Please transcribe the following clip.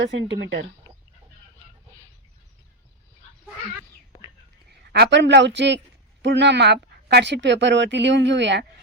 Centimetre. आपण ब्लाऊजचे पूर्ण माप कार्डशीट पेपरवरती लिहून घेऊया.